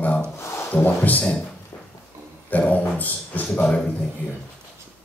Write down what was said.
About the 1% that owns just about everything here.